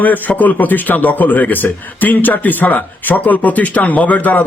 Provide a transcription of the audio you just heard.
সকল প্রতিষ্ঠান দখল হয়ে গেছে। 3-4টি ছাড়া সকল প্রতিষ্ঠান মবের দ্বারা।